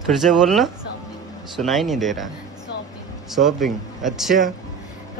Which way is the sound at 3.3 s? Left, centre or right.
Centre.